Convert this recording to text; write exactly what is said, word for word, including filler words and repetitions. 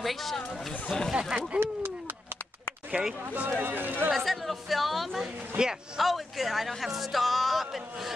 Okay. Is that little film? Yes. Oh, it's good. I don't have to stop and.